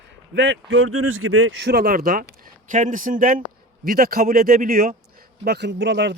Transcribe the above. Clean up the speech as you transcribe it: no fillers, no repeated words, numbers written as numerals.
Ve gördüğünüz gibi şuralarda kendisinden vida kabul edebiliyor. Bakın buralarda.